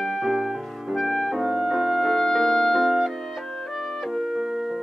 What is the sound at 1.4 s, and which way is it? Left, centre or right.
Music, centre.